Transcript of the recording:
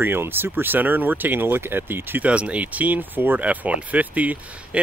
Pre-owned Supercenter, and we're taking a look at the 2018 Ford F-150. And